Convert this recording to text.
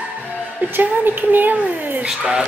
O Johnny Canelas! Está.